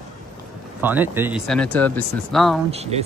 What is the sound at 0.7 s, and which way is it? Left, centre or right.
Speech, centre.